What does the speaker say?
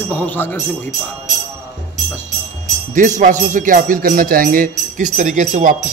भवसागर से वही पार। बस। देशवासियों से क्या अपील करना चाहेंगे, किस तरीके से वो आपके?